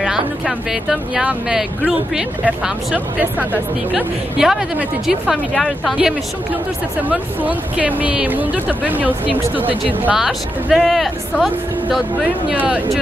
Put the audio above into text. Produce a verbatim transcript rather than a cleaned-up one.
Nuk jam vetëm, jam me grupin e famshëm, Pesë Fantastikët, jam edhe me të gjithë familjarët tanë. Jemi shumë të lumtur sepse më në fund kemi mundur të bëjmë një udhëtim kështu të gjithë bashkë dhe sot do të bëjmë një gjë.